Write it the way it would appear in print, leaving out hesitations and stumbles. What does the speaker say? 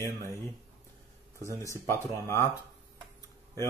Aí, fazendo esse patronato. É.